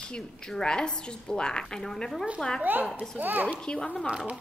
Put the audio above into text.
Cute dress, just black. I know I never wear black, but this was really cute on the model.